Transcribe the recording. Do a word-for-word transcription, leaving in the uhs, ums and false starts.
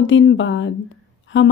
दिन बाद। हम।